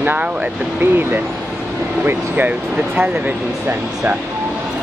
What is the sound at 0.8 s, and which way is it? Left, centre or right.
Speech, right.